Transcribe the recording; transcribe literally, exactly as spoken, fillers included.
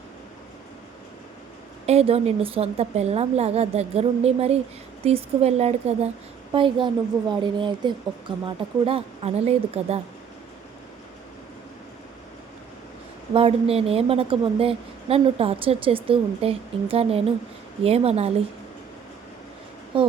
ఏదో నిన్ను సొంత పెళ్ళాంలాగా దగ్గరుండి మరీ తీసుకువెళ్ళాడు కదా. పైగా నువ్వు వాడిని అయితే ఒక్క మాట కూడా అనలేదు కదా. వాడు నేనేమనకముందే నన్ను టార్చర్ చేస్తూ ఉంటే ఇంకా నేను ఏమనాలి? ఓ.